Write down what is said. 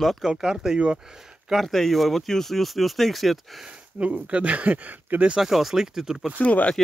Atkal kārtējo, vot jūs teiksiet, nu, kad es atkal slikti tur par cilvēkiem.